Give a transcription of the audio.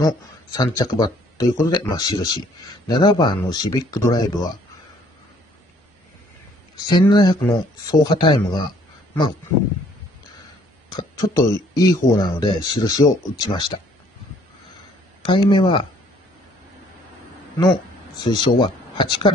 の3着馬ということで、印。7番のシビックドライブは、1700の走破タイムが、ちょっといい方なので、印を打ちました。買い目は、の推奨は8から